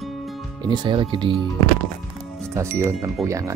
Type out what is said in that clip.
Ini saya lagi di stasiun Lempuyangan.